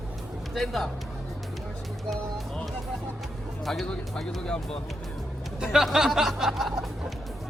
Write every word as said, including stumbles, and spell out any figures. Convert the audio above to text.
센다. 안녕하십니까. 자기소개 자기소개 한번.